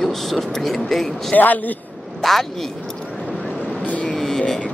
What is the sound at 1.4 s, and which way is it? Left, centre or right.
Speech, left.